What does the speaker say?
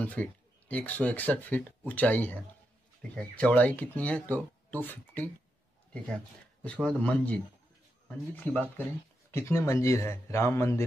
Feet, 161 feet ऊंचाई है, ठीक है। चौड़ाई कितनी है तो 250, ठीक है। उसके बाद मंजिल, मंजिल की बात करें कितने मंजिल है राम मंदिर।